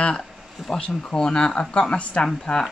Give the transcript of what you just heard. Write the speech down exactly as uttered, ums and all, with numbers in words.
The bottom corner, I've got my stamper.